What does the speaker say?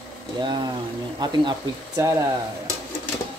Yan, yung ating afritada.